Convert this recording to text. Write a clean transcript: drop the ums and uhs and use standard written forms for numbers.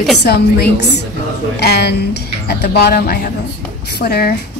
Some links, and at the bottom I have a footer.